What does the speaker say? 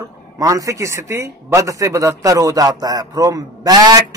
मानसिक स्थिति बद से बदतर हो जाता है, फ्रॉम बैड।